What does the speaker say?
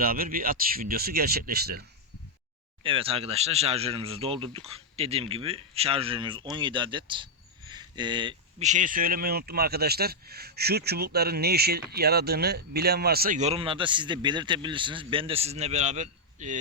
Beraber bir atış videosu gerçekleştirelim. Evet arkadaşlar, şarjörümüzü doldurduk. Dediğim gibi şarjörümüz 17 adet. Bir şey söylemeyi unuttum arkadaşlar. Şu çubukların ne işe yaradığını bilen varsa yorumlarda siz de belirtebilirsiniz. Ben de sizinle beraber.